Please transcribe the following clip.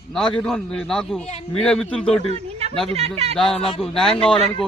నాకు మీడియా మిత్రులతోటి నాకు న్యాయం కావాలని.